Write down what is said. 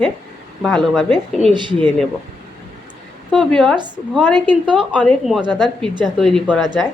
ভালোভাবে মিশিয়ে নেব। তো ভিউয়ার্স, ঘরে কিন্তু অনেক মজাদার পিৎজা তৈরি করা যায়।